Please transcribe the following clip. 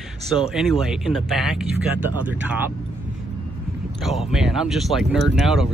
So anyway, in the back, you've got the other top. Oh man, I'm just like nerding out over